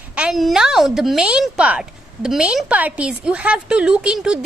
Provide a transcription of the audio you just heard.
And now the main part is you have to look into